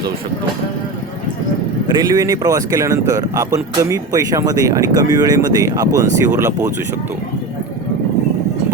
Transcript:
जाऊ शकतो. रेल्वेने प्रवास केल्यानंतर आपण कमी पैशामध्ये आणि कमी वेळेमध्ये आपण सिहोरला पोहोचू शकतो.